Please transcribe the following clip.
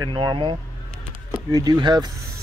Normal. We do have